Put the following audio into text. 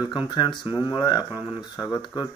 Welcome friends, ମୁଁ ମଳୟ ଆପଣମାନଙ୍କୁ ସ୍ୱାଗତ କରୁଛି।